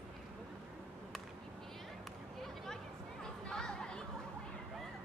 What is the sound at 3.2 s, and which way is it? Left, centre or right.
Chatter, centre.